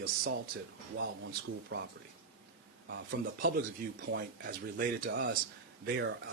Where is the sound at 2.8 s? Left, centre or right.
Right.